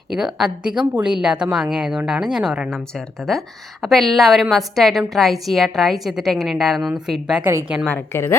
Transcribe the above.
ഇത് അധികം പുളിയില്ലാത്ത മാങ്ങ ആയതുകൊണ്ടാണ് ഞാൻ ഒരെണ്ണം ചേർത്തത്. അപ്പോൾ എല്ലാവരും മസ്റ്റായിട്ടും ട്രൈ ചെയ്യുക. ട്രൈ ചെയ്തിട്ട് എങ്ങനെ ഉണ്ടായിരുന്നു എന്ന് ഫീഡ്ബാക്ക് അറിയിക്കാൻ മറക്കരുത്.